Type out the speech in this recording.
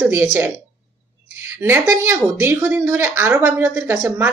দিয়েছেন। নেতানিয়াহু দীর্ঘদিন ধরে আরব আমিরাতের কাছে।